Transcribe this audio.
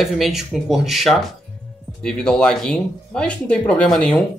Levemente com cor de chá, devido ao laguinho, mas não tem problema nenhum.